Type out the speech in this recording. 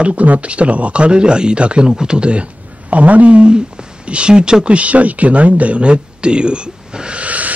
悪くなってきたら別れりゃいいだけのことで、あまり執着しちゃいけないんだよねっていう。